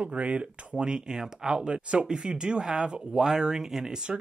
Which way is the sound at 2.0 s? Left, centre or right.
Right.